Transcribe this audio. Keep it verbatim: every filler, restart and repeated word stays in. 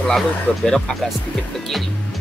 Lalu berbelok agak sedikit ke kiri.